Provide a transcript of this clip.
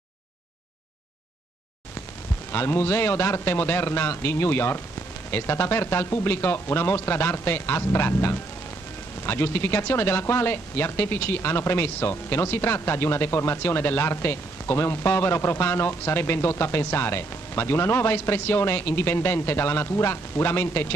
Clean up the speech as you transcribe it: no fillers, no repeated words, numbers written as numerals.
Al Museo d'Arte Moderna di New York è stata aperta al pubblico una mostra d'arte astratta, a giustificazione della quale gli artefici hanno premesso che non si tratta di una deformazione dell'arte come un povero profano sarebbe indotto a pensare, ma di una nuova espressione indipendente dalla natura puramente.